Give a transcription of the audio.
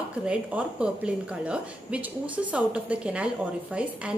Red or purple in color, which oozes out of the canal orifice and